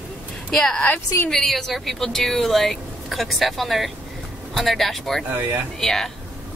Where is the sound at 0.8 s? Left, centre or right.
Left.